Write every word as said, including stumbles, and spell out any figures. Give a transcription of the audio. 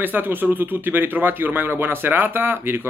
Come state? Un saluto a tutti, ben ritrovati, ormai una buona serata. Vi ricordo